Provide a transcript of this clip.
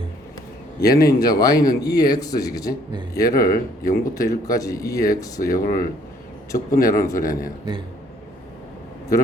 얘는 이제 y는 e의 x지, 그지? 네. 얘를 0부터 1까지 e의 x 이거를 적분해라는 소리 아니야. 네.